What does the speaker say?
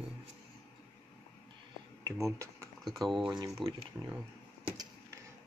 Ремонта как такового не будет у него.